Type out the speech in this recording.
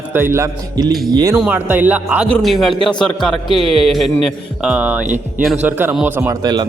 ಆಗ್ತಾ ಇಲ್ಲ, ಇಲ್ಲಿ ಏನು ಮಾಡ್ತಾ ಇಲ್ಲ. ಆದರೂ ನೀವು ಹೇಳ್ತೀರಾ ಸರ್ಕಾರಕ್ಕೆ ಏನು ಸರ್ಕಾರ ಮೋಸ ಮಾಡ್ತಾ ಇಲ್ಲ.